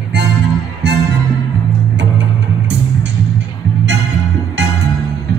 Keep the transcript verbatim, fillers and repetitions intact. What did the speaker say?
(no speech)